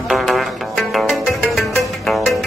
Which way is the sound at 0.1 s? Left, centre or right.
Centre.